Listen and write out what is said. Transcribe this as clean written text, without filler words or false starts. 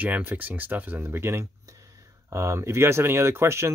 Jam fixing stuff is in the beginning. If you guys have any other questions,